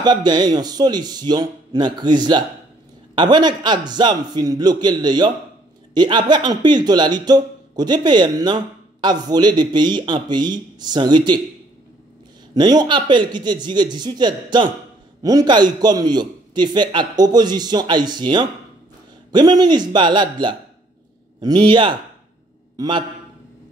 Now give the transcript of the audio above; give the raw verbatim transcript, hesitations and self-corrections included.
Kapab genyen yon solisyon nan kriz la. Apre nèg ak zam fin bloke l deyò, e apre anpil tolalito, kote P M nan ap vole de peyi an peyi san rete. Nan yon apèl ki te dire dizuit èdtan, moun CARICOM yo te fè ak opozisyon ayisyen an, Premye Minis Balad la, Mia.